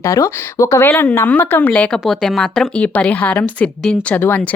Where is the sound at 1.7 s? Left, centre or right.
Centre.